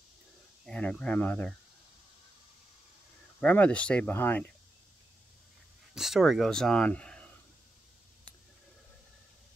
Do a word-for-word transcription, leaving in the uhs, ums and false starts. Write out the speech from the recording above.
And her grandmother. Grandmother stayed behind. The story goes on.